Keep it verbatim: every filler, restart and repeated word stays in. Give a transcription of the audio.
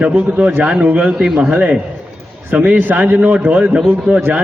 ઢબુકતો જાન ઉગલતી મહાલે, સમી સાંજનો ઢોલ ઢબુકતો જાન.